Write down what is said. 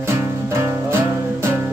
I